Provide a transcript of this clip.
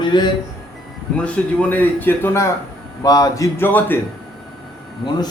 শরীরে মনুষ্য জীবনের এই চেতনা বা জীবজগতের মনুষ্য।